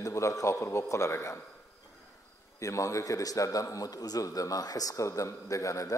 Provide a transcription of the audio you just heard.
Endi bular kofir bo'lib qolar ekan. Iymonga kelishlaridan umid uzildi, men his qildim deganida.